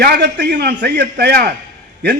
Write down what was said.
தியாகத்தையும் நான் செய்ய தயார்.